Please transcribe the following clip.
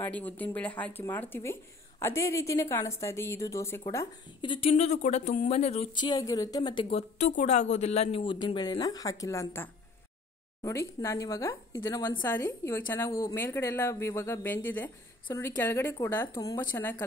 ಮಾಡಿ ಉದ್ದಿನಬೇಳೆ ಹಾಕಿ ಮಾಡ್ತೀವಿ, ಅದೇ ರೀತಿಯೇ ಕಾಣಿಸ್ತಾ ಇದೆ ಇದು ದೋಸೆ ಕೂಡ. ಇದು ತಿನ್ನೋದು ಕೂಡ ತುಂಬಾ ರುಚಿಯಾಗಿರುತ್ತೆ ಮತ್ತು ಗೊತ್ತು ಕೂಡ ಆಗೋದಿಲ್ಲ ನೀವು ಉದ್ದಿನಬೇಳೆನ ಹಾಕಿಲ್ಲ ಅಂತ. ನೋಡಿ, ನಾನಿವಾಗ ಇದನ್ನು ಒಂದು ಸಾರಿ ಇವಾಗ ಚೆನ್ನಾಗಿ ಮೇಲ್ಗಡೆ ಎಲ್ಲ ಇವಾಗ ಬೆಂದಿದೆ. ಸೊ ನೋಡಿ, ಕೆಳಗಡೆ ಕೂಡ ತುಂಬ ಚೆನ್ನಾಗಿ.